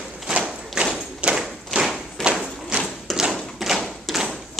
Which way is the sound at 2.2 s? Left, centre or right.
Centre.